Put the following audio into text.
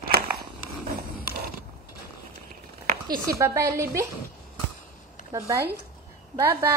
Kisi bye-bye, Libby. Bye-bye. Bye-bye.